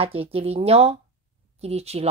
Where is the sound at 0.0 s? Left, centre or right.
Right.